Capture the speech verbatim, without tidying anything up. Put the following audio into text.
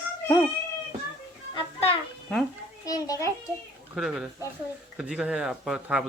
어? 아빠, 응? 그냥 내가 할게. 그래 그래. 내 손. 그 네가 해. 아빠 다.